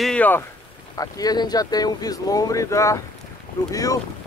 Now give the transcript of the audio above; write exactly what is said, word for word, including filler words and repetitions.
E ó, aqui a gente já tem um vislumbre da, do rio.